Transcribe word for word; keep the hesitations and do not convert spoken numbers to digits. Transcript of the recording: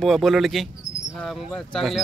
बोलवलं की. हा, मग बस चांगल्या.